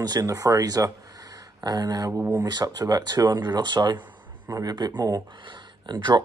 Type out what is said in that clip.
In the freezer, and we'll warm this up to about 200 or so, maybe a bit more, and drop.